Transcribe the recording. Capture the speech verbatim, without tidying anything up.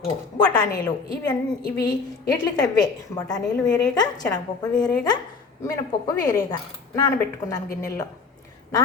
బఠానీలు ఇవన్నీ ఇవి ఇడ్లీకి అవే. బఠానీలు వేరేగా, శనగపప్పు వేరేగా, మినపప్పు వేరేగా నానబెట్టుకున్నాను గిన్నెల్లో.